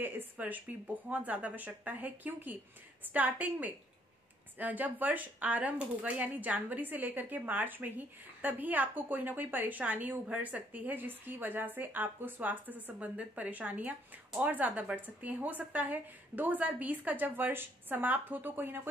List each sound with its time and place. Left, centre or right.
0.0 s speech: right